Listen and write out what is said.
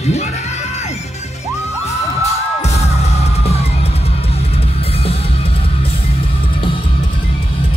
You ready?